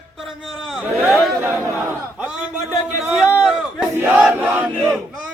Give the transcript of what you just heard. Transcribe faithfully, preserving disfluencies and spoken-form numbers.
Telangana. Happy birthday K C R.